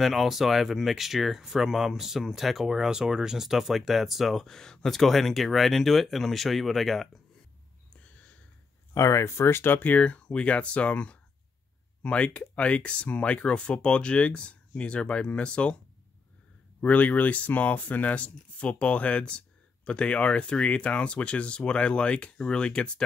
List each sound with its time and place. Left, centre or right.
0.0 s speech: centre
8.9 s speech: left
9.8 s speech: left
16.8 s speech: left